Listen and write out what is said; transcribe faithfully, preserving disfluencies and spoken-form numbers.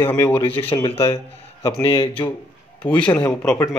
हमें वो रिजेक्शन मिलता है, अपने जो पोजीशन है वो प्रॉफिट में।